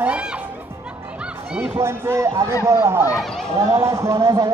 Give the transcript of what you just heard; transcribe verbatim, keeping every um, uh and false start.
दुई पॉइंट से आगे बढ़ रहा है। रঙালাও খোৱা নাই চাগে।